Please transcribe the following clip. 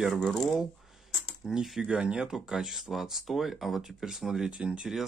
Первый ролл. Нифига нету, качество отстой. А вот теперь смотрите, интересно.